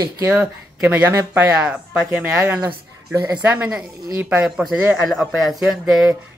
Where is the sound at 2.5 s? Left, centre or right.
Right.